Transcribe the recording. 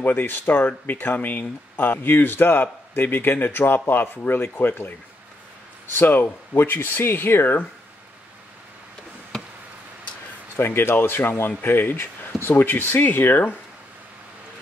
Where they start becoming used up, they begin to drop off really quickly. So what you see here, if I can get all this here on one page. So what you see here